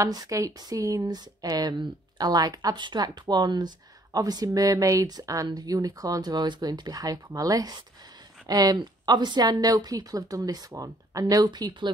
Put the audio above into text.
Landscape scenes, I like abstract ones. Obviously mermaids and unicorns are always going to be high up on my list. Obviously I know people have done this one. I know people